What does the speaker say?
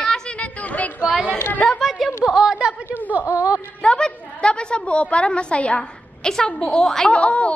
Asin na tubig ko. Alam na. Dapat yung buo, dapat yung buo. Dapat sa buo para masaya. Isang buo, ayoko.